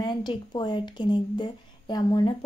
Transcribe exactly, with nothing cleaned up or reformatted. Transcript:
Romantic පොයට් කෙනෙක්ද, එයා මොන.